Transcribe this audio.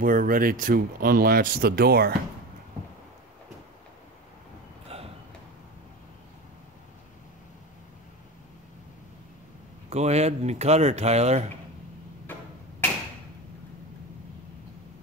We're ready to unlatch the door. Go ahead and cut her, Tyler.